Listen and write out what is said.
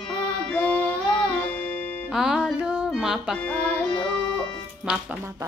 Aga. Alo, mapa. Alo. Mapa, mapa.